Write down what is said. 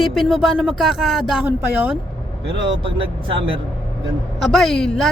Isipin mo ba na magkakadahon pa yon? Pero pag nag-summer, Abay,